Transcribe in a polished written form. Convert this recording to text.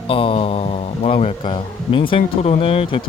뭐라고 할까요? 민생 토론을.